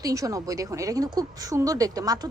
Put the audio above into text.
390। দেখুন, এটা কিন্তু খুব সুন্দর দেখতে, মাত্র।